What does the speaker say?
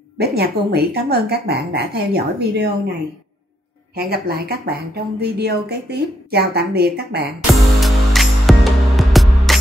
Bếp nhà cô Mỹ cảm ơn các bạn đã theo dõi video này. Hẹn gặp lại các bạn trong video kế tiếp. Chào tạm biệt các bạn.